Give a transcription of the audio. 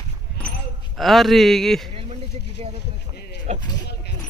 अरे.